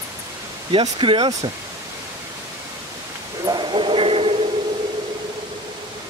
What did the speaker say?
E as crianças?